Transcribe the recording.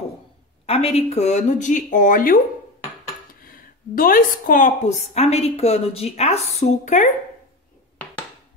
Americano de óleo, 2 copos americano de açúcar.